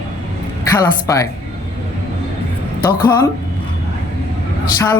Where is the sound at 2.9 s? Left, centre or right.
Centre.